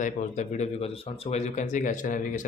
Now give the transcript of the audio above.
I pause the video because of sound. So as you can see guys, navigation.